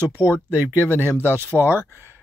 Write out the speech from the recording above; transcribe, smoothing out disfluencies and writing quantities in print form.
Support they've given him thus far.